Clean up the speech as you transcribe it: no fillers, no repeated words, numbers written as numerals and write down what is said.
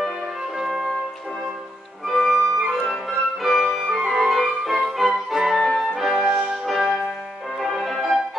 (no speech)